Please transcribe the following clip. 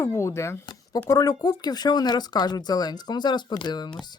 Буде? По королю кубків що вони розкажуть Зеленському? Зараз подивимось.